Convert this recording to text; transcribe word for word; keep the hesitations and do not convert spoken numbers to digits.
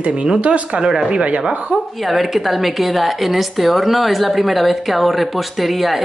Minutos, calor arriba y abajo. Y a ver qué tal me queda en este horno. Es la primera vez que hago repostería.